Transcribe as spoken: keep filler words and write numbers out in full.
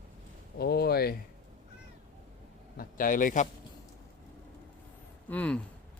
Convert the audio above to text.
โอ้ย หนักใจเลยครับ อืม